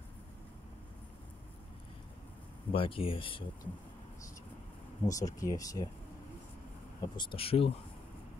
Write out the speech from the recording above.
Баки я все там, мусорки я все опустошил.